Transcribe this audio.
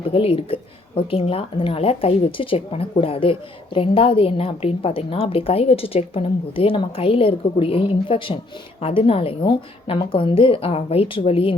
இருக்குது. ஓகேங்களா? அதனால் கை வச்சு செக் பண்ணக்கூடாது. ரெண்டாவது என்ன அப்படின்னு பார்த்தீங்கன்னா, அப்படி கை வச்சு செக் பண்ணும்போது நம்ம கையில் இருக்கக்கூடிய இன்ஃபெக்ஷன் அதனாலையும் நமக்கு வந்து வயிற்று வலி.